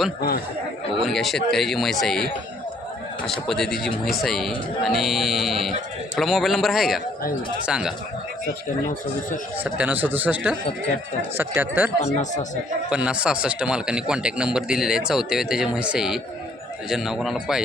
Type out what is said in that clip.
बघून घ्या, शेतकऱ्याची म्हैस आहे, अशा पद्धतीची म्हैस आहे. आणि आपला मोबाईल नंबर आहे का? सांगा. 9767. 9767. 77. 77. 5066. 5066. मालकांनी कॉन्टॅक्ट नंबर दिलेला आहे. चौथ्या त्याची म्हैस आहे, तर ज्यांना कोणाला पाहिजे.